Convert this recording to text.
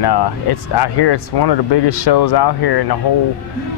It's out here. It's one of the biggest shows out here in the whole